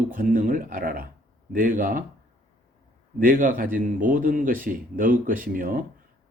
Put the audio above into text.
권능을 알아라. 네가 가진 모든 것이 너의 것이며.